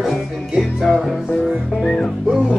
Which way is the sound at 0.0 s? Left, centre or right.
Centre.